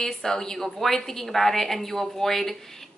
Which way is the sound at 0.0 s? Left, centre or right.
Centre.